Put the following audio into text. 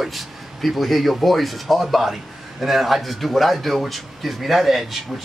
People hear your voice, it's Hardbody. And then I just do what I do, which gives me that edge, which